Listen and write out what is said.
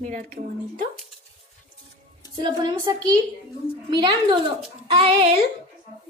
Mirad qué bonito. Se lo ponemos aquí, mirándolo a él.